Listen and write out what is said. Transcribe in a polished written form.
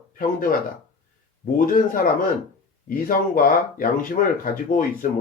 평등하다. 모든 사람은 이성과 양심을 가지고 있으므로.